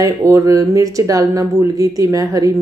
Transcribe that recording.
और मिर्च डालना भूल गई थी मैं, हरी।